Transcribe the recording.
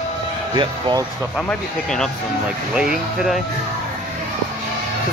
We got fall stuff. I might be picking up some like lighting today.